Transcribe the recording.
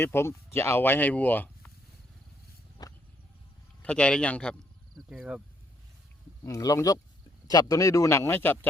ผมจะเอาไว้ให้วัว เข้าใจหรือยังครับ โอเคครับ ลองยกจับตัวนี้ดูหนักไหมจับ